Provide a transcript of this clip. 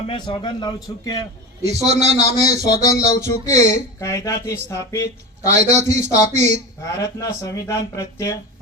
અમે સોગંદ લઉં છું કે ઈશ્વરના નામે સોગંદ લઉં છું કે કાયદાથી સ્થાપિત કાયદાથી સ્થાપિત ભારતના સંવિધાન પ્રત્યે.